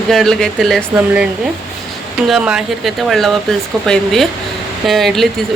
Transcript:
గంటలకైతే లేస్తున్నాంలేండి. ఇంకా మాహిర్కి అయితే వాళ్ళ అవ్వ పిలుచుకుపోయింది. ఇడ్లీ తీసి.